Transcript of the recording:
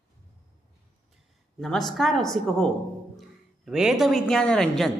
नमस्कार रसिक हो, वेदविज्ञान रंजन.